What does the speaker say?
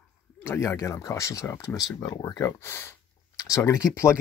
Yeah, again, I'm cautiously optimistic that'll work out. So I'm going to keep plugging.